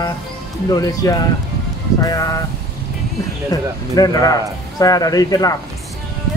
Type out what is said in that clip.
Indonesia. Saya Nendra. Saya dari Vietnam.